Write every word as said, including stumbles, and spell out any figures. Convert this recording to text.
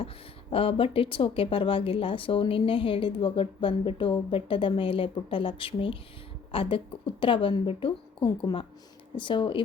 But it's okay, ಪರವಾಗಿಲ್ಲ. So ನಿನ್ನೆ ಹೇಳಿದ ಒಗಟು ಬಂದುಬಿಟ್ಟು ಬೆಟ್ಟದ ಮೇಲೆ ಪುಟ್ಟ ಲಕ್ಷ್ಮಿ, ಅದಕ್ಕೆ ಉತ್ತರ ಬಂದುಬಿಟ್ಟು ಕುಂಕುಮ. ಸೊ.